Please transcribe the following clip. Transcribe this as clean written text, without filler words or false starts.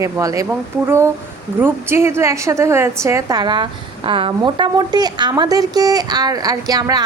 বলে। এবং পুরো গ্রুপ যেহেতু একসাথে হয়েছে, তারা মোটামুটি আমাদেরকে আর কি আমরা।